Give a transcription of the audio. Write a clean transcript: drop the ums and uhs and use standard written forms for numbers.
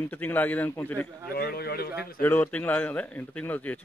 8 ತಿಂಗಳಾಗಿದೆ ಅನ್ಕೊಂತೀನಿ, 7.5 ತಿಂಗಳಾಗಿದೆ, 8 ತಿಂಗಳು ಹೆಚ್ಚು.